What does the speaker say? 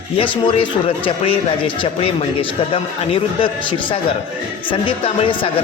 Yash More, Suraj Chapale, Rajesh Chapale, Mangesh Kadam, Aniruddha Kshirsagar, Sandeep Kamble, Sagar.